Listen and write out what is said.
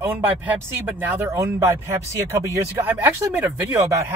Owned by Pepsi, but now they're owned by Pepsi a couple years ago. I've actually made a video about